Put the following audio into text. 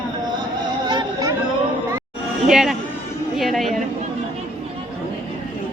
येडा येडा येडा.